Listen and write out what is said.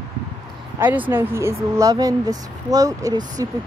I just know he is loving this float. It is super